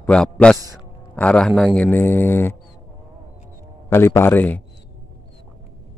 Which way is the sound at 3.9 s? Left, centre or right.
Centre.